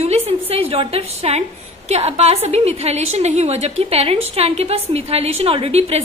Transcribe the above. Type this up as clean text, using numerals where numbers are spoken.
Newly synthesized daughter strand के पास अभी methylation नहीं हुआ, जबकि पेरेंट स्ट्रैंड के पास मिथाइलेशन ऑलरेडी।